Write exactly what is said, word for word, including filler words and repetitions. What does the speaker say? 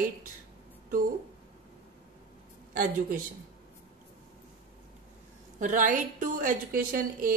To education. Right to Education.